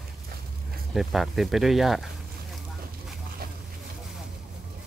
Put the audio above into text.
ในปากเต็มไปด้วยหญ้า